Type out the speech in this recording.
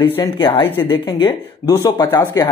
Recent के high से देखेंगे 250 के हाई।